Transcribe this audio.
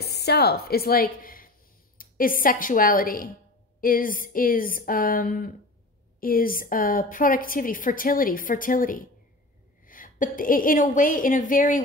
Itself is like, is sexuality, is productivity, fertility. But in a way, in a very